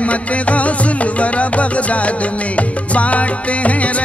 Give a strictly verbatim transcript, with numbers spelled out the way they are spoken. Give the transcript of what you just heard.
रहमत गौसुल वरा बगदाद में बांटते हैं।